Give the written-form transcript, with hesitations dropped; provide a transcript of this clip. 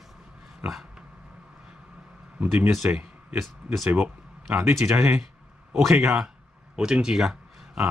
嗱，5.14 114 瓦啊！啲字仔 OK 㗎，好精緻㗎。啊！